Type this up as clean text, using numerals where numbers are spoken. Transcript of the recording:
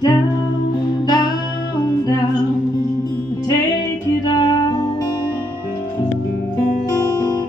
Down, down, down, take you down.